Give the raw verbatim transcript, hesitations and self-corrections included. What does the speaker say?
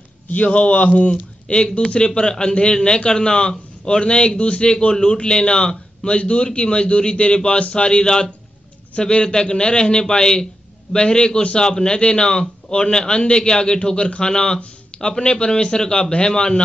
यहोवा हूँ। एक दूसरे पर अंधेर न करना और न एक दूसरे को लूट लेना। मजदूर की मजदूरी तेरे पास सारी रात सवेरे तक न रहने पाए। बहरे को शाप न देना और न अंधे के आगे ठोकर खाना। अपने परमेश्वर का भय मानना।